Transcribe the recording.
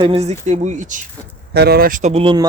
Temizlikte bu iç her araçta bulunmaz.